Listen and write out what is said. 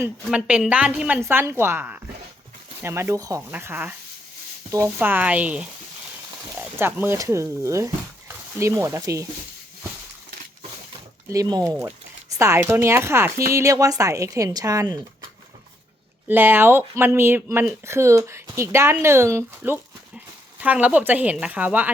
มันเป็นด้านที่มันสั้นกว่า เดี๋ยวมาดูของนะคะ ตัวไฟ จับมือถือ รีโมทอะฟี รีโมท สายตัวเนี้ยค่ะ ที่เรียกว่าสาย extension แล้วมันคืออีกด้านหนึ่งลูกทางระบบจะเห็นนะคะว่า